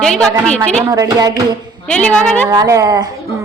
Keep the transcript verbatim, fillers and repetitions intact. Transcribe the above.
ಇವಾಗ ನನ್ನ ಮಗನು ರೆಡಿಯಾಗಿ ಅಲ್ಲೇ.